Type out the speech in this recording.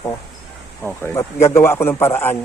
Ako. Okay. But gagawa ako ng paraan.